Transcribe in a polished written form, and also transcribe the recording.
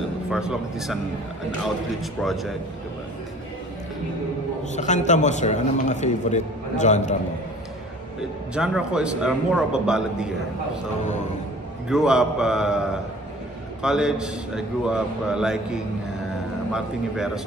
For as long as it is an outreach project, diba? Sa kanta mo, sir, ano mga favorite genre mo? Genre ko is more of a balladeer. So, grew up college, I grew up liking Martin Nievera.